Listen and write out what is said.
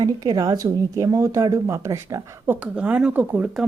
రాజు నీకేమవుతాడు మా ప్రశ్న. ఒక్కగానొక కొడుకు.